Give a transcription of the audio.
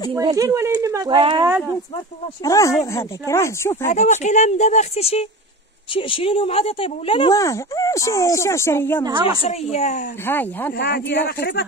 والدين ولا إنما والدين تبارك الله. راه هذاك راه شوف هذا واقيلا من دابا أختي شي 20 يوم عاد يطيبوا ولا لا؟ واه شي 10 أيام. شي 10 أيام. هاي ها انت هذه راه قريبه.